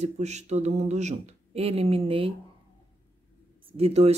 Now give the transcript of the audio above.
E puxo todo mundo junto. Eliminei de 2.